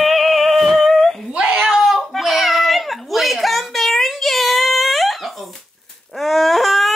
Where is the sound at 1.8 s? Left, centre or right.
Centre.